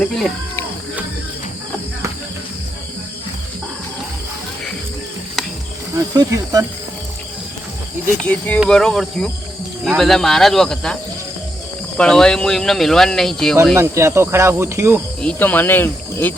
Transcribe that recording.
પી લે. હા, શું થયું તને? એ તો જે થયું એ બરોબર થયું. એ બધા મારા જ વખ હતા, પણ હવે હું એમને મિલવાનું નહીં જે હોય. પણ મને કહેતો ખરા, હું થયું? એ તો મને એ.